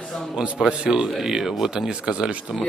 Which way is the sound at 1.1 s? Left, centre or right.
Centre.